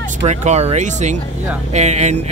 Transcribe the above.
sprint car racing. Yeah. And